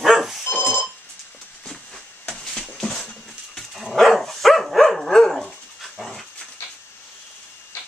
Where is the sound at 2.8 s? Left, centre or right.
Centre.